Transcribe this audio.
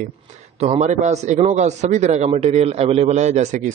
तो हमारे पास इग्नो का सभी तरह का मटेरियल अवेलेबल है, जैसे कि।